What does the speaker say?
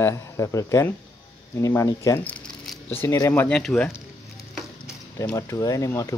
Bubble gun, ini manigan. Terus ini remote-nya dua. Remote dua, ini mode.